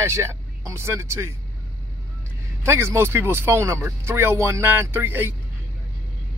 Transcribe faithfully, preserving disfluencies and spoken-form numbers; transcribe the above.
Cash App. I'm gonna send it to you. I think it's most people's phone number, three oh one, nine three eight.